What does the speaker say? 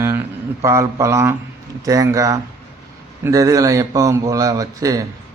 பால், பழம், தேங்காய் இந்த இதுகளை எப்பவும் போல் வச்சு.